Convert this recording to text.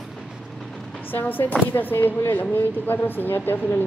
San José Chiquita, 6 de julio de 2024, señor Teófilo.